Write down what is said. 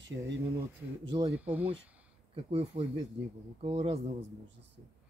Именно вот желание помочь, в какой форме это ни было, у кого разные возможности.